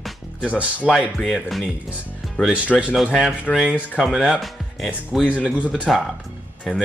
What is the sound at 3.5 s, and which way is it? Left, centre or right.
Speech, centre.